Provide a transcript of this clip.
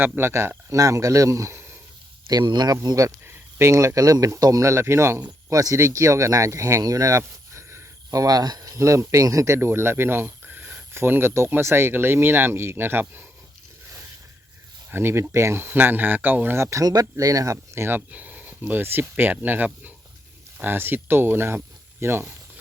ครับแล้วก็น้ำก็เริ่ม เต็มนะครับ ผมก็เป่งแล้วก็เริ่มเป็นตมแล้วล่ะพี่น้องว่าสิได้เกี่ยวก็น่าจะแห้งอยู่นะครับ เพราะว่าเริ่มเป่งตั้งแต่โดนแล้วพี่น้อง ฝนก็ตกมาใส่ก็เลยมีน้ำอีกนะครับ อันนี้เป็นแปลงน่านหาเก้านะครับ ทั้งเบิดเลยนะครับนี่ครับ เบอร์18นะครับ อาซิโตนะครับ พี่น้อง